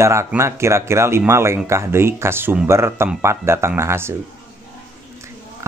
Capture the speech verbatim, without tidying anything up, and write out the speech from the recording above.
Jarakna kira-kira lima lengkah deui ka sumber tempat datangna haseup.